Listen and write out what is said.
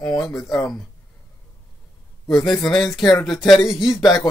On with Nathan Lane's character Teddy. He's back on.